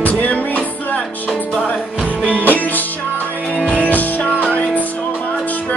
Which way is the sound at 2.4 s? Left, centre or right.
Left.